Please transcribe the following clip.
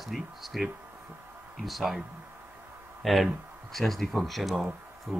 The script inside and access the function of fruit.